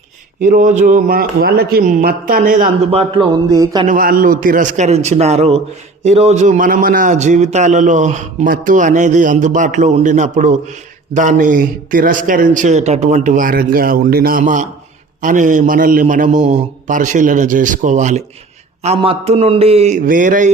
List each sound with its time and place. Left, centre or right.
0.4 s a man's voice: right; by 3.8 s centre
3.8 s a man's voice: right